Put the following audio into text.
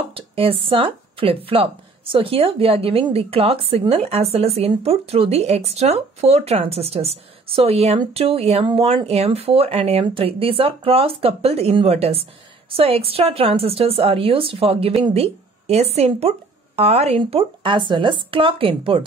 SR flip-flop. So here we are giving the clock signal as well as input through the extra 4 transistors. So M2, M1, M4 and M3. These are cross-coupled inverters. So extra transistors are used for giving the S input, R input as well as clock input.